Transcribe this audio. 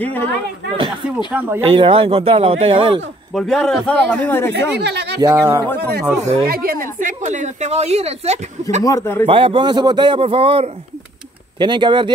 Dije yo, así buscando allá. Y le va a encontrar la botella de él. Volví a regresar a la misma dirección. Ya, no sé. Ahí viene el seco, le digo, te va a oír el seco. Muerta de risa. Vaya, pongan su botella, por favor. Tienen que haber 10.